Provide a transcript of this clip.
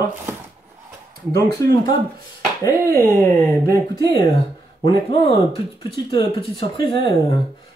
Donc ce Yuntab, eh bien écoutez, honnêtement, petite surprise, hein.